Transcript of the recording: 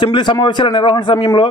Assembly సమావేశాల నిర్వహణ సమయంలో.